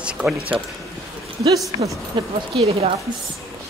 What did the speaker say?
Ik kon niet op. Dus, dat is het parkeren gratis.